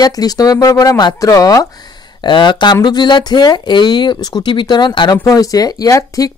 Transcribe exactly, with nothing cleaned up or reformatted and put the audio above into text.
ইয়াত ত্ৰিছ নৱেম্বৰৰ পৰা মাত্ৰ কামৰূপ জিলাতহে এই স্কুটি বিতৰণ আৰম্ভ হৈছে। ইয়াত ঠিক।